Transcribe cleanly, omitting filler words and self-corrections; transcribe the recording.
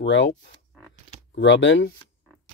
Grelp, Grubbin.